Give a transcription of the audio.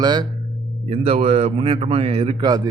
எந்த முன்னேற்றமும் இருக்காது.